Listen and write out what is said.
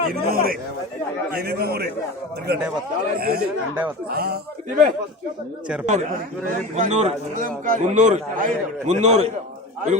200 200. 300 300 300. ഒരു.